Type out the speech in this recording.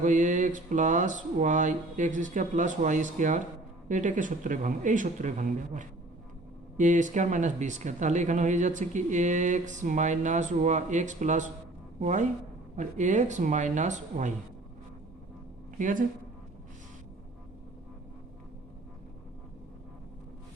X plus Y, X square plus Y square, এটাকে সূত্রে ভাঙ, এই সূত্রে ভাঙবে আবার a square minus b square। তাহলে এখানে হয়ে যাচ্ছে কি x minus Y, x plus Y আর x minus Y, ঠিক আছে।